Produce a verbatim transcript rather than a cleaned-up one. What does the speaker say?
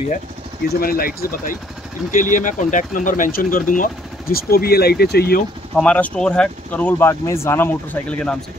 है। ये जो मैंने लाइटें बताई, इनके लिए मैं contact number mention कर दूंगा, जिसको भी ये लाइटें चाहिए हो। हमारा स्टोर है करोल बाग में जाना मोटरसाइकिल के नाम से।